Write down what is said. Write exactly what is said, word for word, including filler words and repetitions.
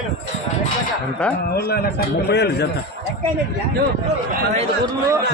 ఎంత? ముప్పై వేలు జత. పదహైదు గొర్రెలు.